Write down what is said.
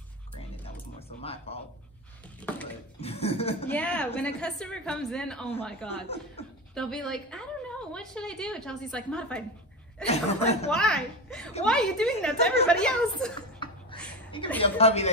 Granted, that was more so my fault. But Yeah, when a customer comes in, oh my God, they'll be like, I don't know, what should I do? And Chelsea's like, modified. I'm like, why? Why are you doing that to everybody else? It could be a puppy that